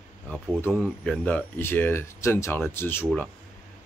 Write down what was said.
普通人的一些正常的支出了。